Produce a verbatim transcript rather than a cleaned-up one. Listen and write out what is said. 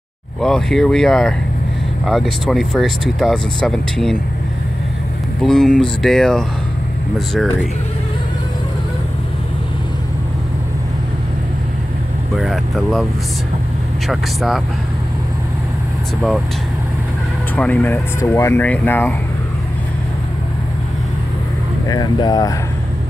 Well, here we are, August twenty-first, two thousand seventeen, Bloomsdale, Missouri. We're at the Love's Truck Stop. It's about twenty minutes to one right now. And uh,